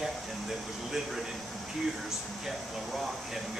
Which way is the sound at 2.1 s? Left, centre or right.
Centre.